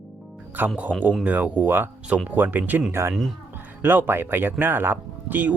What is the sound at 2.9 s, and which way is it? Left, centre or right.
Speech, right.